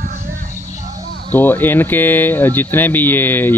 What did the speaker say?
तो इनके जितने भी ये।